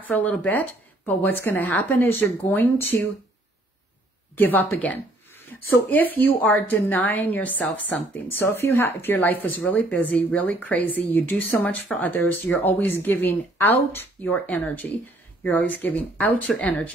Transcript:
For a little bit, but what's going to happen is you're going to give up again. So if you are denying yourself something, so if your life is really busy, really crazy, you do so much for others, you're always giving out your energy, you're always giving out your energy.